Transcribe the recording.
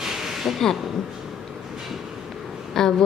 Các hạt.